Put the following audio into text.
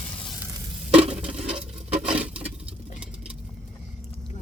(no speech)